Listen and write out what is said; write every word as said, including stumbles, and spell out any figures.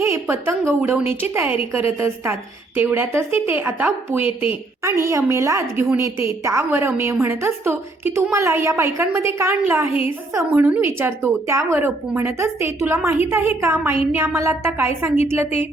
हे पतंग उडवण्याची तयारी करत असतात. तेवढ्यातच तिथे आता अप्पू येते आणि अमेला आत घेऊन येते. त्यावर अमेय म्हणत असतो की तू मला या बायकांमध्ये का आणलं आहेस असं म्हणून विचारतो. त्यावर अप्पू म्हणत असते, तुला माहित आहे का माईंनी आम्हाला आता काय सांगितलं ते?